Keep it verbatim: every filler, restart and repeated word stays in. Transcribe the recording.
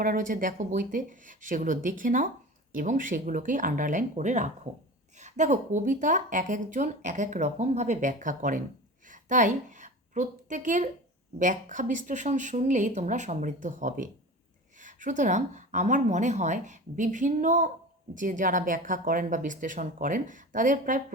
করা রয়েছে দেখো বইতে, সেগুলো দেখে নাও এবং সেগুলোকেই আন্ডারলাইন করে রাখো। দেখো, কবিতা এক একজন এক এক রকমভাবে ব্যাখ্যা করেন, তাই প্রত্যেকের ব্যাখ্যা বিশ্লেষণ শুনলেই তোমরা সমৃদ্ধ হবে। সুতরাং আমার মনে হয় বিভিন্ন যে যারা ব্যাখ্যা করেন বা বিশ্লেষণ করেন তাদের প্রায়।